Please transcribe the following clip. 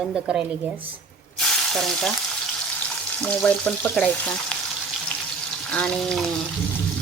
बंद करायला गॅस, कारण का मोबाईल पण पकडायचा आणि.